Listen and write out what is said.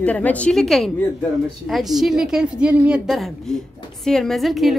درهم. هادشي اللي كاين. 100 درهم. هادشي اللي كاين في ديال 100 درهم. سير مازال كاين.